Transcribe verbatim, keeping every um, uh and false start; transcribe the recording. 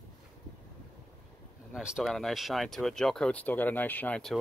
And I still got a nice shine to it. Gel coat's still got a nice shine to it.